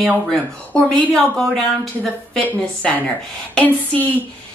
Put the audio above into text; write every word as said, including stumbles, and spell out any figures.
Mailroom, or maybe I'll go down to the fitness center and see.